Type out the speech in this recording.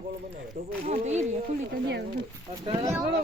હા, તો એ રહ્યા, ખુલી તો ગયા.